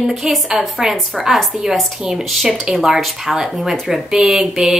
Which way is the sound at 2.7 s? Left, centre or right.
Centre.